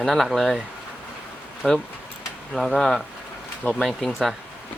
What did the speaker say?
หน้าหลักเลย ปึ๊บ เราก็ ลบแม่งทิ้งซะ